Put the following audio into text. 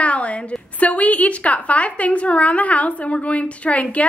Challenge. So we each got 5 things from around the house and we're going to try and guess